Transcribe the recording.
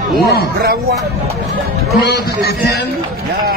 Claude Étienne.